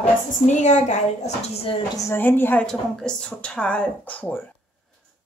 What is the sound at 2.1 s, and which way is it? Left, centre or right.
Speech, left.